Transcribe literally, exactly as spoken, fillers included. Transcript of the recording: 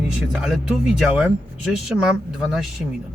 Nie siedzę, ale tu widziałem, że jeszcze mam dwanaście minut.